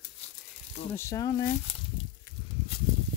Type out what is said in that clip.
No chão, né?